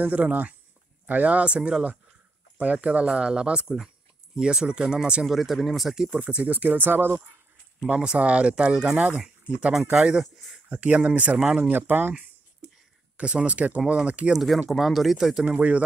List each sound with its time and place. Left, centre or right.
0.0 s speech: right
5.2 s speech: centre
6.1 s speech: right
7.9 s speech: right
10.2 s speech: centre
10.7 s speech: right
11.7 s speech: right
13.2 s speech: right
14.3 s speech: centre
15.5 s speech: right